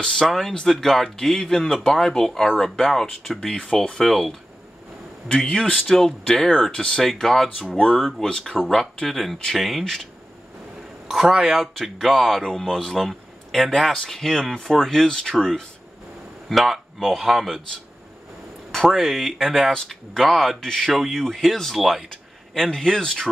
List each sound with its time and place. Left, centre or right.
0.1 s speech: centre
3.5 s speech: centre
4.0 s speech: centre
11.1 s a man's voice: centre
11.6 s speech: centre
16.4 s speech: centre
18.7 s speech: centre
22.1 s speech: centre